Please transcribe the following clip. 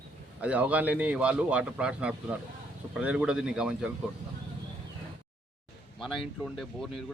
అది అవగాహన లేని వాళ్ళు వాటర్ ప్లాంట్స్ నడుపుతున్నారు. సో ప్రజలు కూడా దీన్ని గమనించాలని కోరుతున్నాను. మన ఇంట్లో ఉండే బోర్ నీరు కూడా.